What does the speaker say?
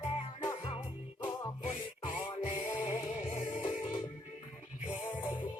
แล้วเนาะเฮาพ่อคนต่อแล แพ้ได้ทุก